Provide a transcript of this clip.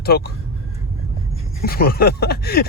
Tok. Bu arada.